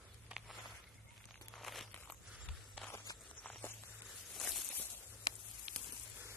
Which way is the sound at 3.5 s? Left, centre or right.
Centre.